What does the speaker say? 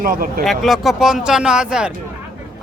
1,55,000।